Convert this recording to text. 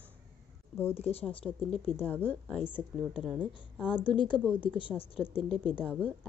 ഭൗതികശാസ്ത്രത്തിന്റെ പിതാവ് ഐസക് ന്യൂട്ടനാണ്. ആധുനിക ഭൗതികശാസ്ത്രത്തിന്റെ പിതാവ്.